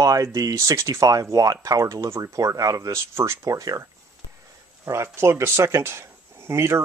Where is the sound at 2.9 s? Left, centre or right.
Right.